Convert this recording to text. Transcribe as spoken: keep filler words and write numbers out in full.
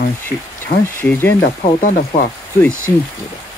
时长时间的泡汤的话，最幸福的。